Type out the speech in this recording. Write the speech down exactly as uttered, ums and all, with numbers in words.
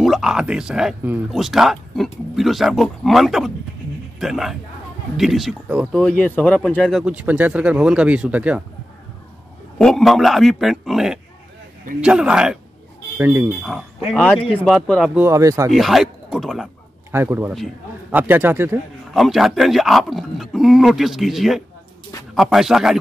मूल आदेश है उसका बीडीओ साहब को मंतव्य देना है डीडीसी को। तो, तो ये सहोरा पंचायत का कुछ पंचायत सरकार भवन का भी इशू था क्या? वो मामला अभी पेंड में चल रहा है, पेंडिंग में। हाँ। तो आज किस बात पर आपको आवेश आ गया? हाई कोर्ट वाला। हाई कोर्ट वाला जी। आप क्या चाहते थे? हम चाहते हैं जी आप नोटिस कीजिए, आप पैसा का।